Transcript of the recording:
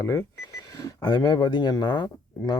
அதேமாதிரி பார்த்திங்கன்னா நான்.